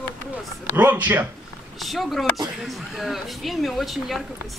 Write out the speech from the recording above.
Вопрос. Громче! Еще громче. Значит, в фильме очень ярко.